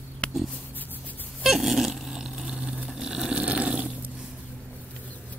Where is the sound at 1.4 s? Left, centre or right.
Centre.